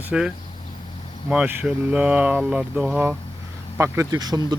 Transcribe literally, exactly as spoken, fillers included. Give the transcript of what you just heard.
মাশাআল্লাহ, আল্লাহর দোহা, প্রাকৃতিক সৌন্দর্য।